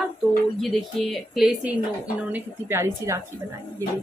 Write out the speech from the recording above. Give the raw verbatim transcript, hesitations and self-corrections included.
तो ये देखिए क्ले से इन इन्होंने कितनी प्यारी सी राखी बनाई, ये देखिए।